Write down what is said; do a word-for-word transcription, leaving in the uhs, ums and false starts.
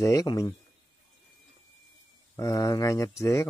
Dế của mình. À, ngày nhập dế.